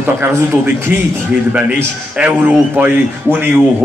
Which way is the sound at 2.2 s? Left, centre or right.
Centre.